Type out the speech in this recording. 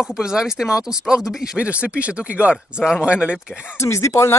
V povezavi s tem avtom sploh dobiš. Vidiš, vse piše tukaj gor, zraven moje nalepke. Se mi zdi pol.